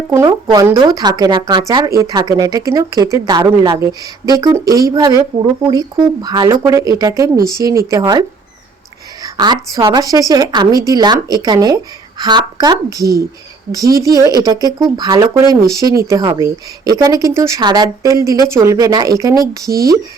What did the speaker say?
কোনো গন্ধও থাকে না, কাঁচার এ থাকে না, এটা কিন্তু খেতে দারুণ লাগে। দেখুন এইভাবে পুরোপুরি খুব ভালো করে এটাকে মিশিয়ে নিতে হয়। আর সবার শেষে আমি দিলাম এখানে হাফ কাপ ঘি। ঘি দিয়ে এটাকে খুব ভালো করে মিশিয়ে নিতে হবে। এখানে কিন্তু সাদা তেল দিলে চলবে না, এখানে ঘি।